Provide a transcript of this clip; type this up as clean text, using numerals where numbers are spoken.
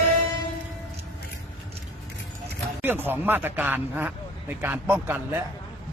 เรื่องของมาตรการนะฮะในการป้องกันและ